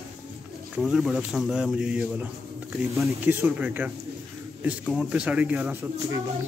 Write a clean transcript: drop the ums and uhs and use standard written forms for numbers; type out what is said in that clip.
Trouser बड़ा पसंद आया मुझे ये वाला, तकरीबन 2100 रुपये का, डिस्काउंट पे 1150 तकरीबन।